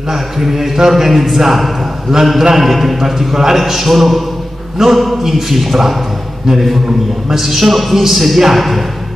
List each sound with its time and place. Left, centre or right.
0.1 s a man's voice: centre
7.2 s a man's voice: centre